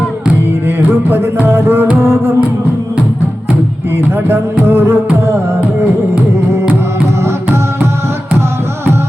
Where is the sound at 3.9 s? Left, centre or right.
Right.